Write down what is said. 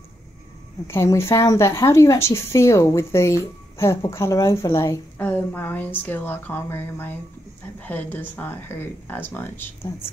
Okay, and we found that, how do you actually feel with the purple colour overlay? My eyes get a lot calmer, my head does not hurt as much. That's